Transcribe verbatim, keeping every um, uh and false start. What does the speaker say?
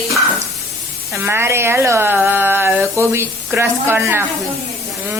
મારે હાલો કોબી ક્રશ કરી નાખું.